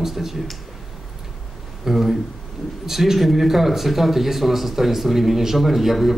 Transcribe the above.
Статье. Слишком велика цитата, если у нас останется времени и желание, я бы ее